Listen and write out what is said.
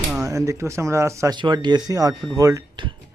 দেখতে পাচ্ছি আমরা 400 watt DAC, output volt.